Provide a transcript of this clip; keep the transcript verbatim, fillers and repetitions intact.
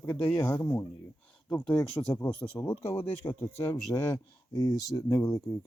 Придає гармонію. Тобто, якщо це просто солодка водичка, то це вже із невеликою.